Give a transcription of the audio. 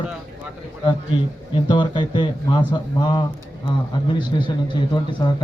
Water ఇవ్వడానికి ఎంతవరకు అయితే మా అడ్మినిస్ట్రేషన్ నుంచి ఎటువంటి సహకారం.